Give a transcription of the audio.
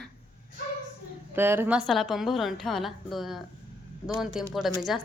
तर मसाला पण भरून ठेवला. दोन तीन पुढं मी जास्त.